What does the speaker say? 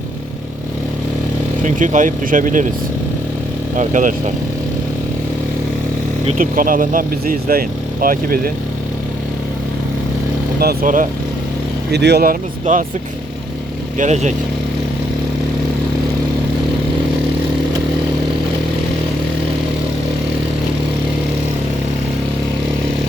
Çünkü kayıp düşebiliriz arkadaşlar. YouTube kanalından bizi izleyin, takip edin. Bundan sonra videolarımız daha sık gelecek.